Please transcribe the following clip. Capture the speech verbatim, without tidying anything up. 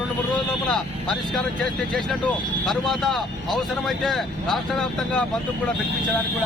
రెండు మూడు రోజుల లోపల పరిష్కారం చేస్తే చేసినట్టు, తరువాత అవసరమైతే రాష్ట్ర వ్యాప్తంగా బంద్ కూడా పిలిపించడానికి కూడా.